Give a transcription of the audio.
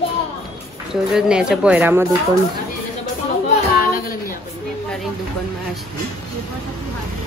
જોજો, નેચે બોયરામાં દુકાન, દુકાનમાં હશે.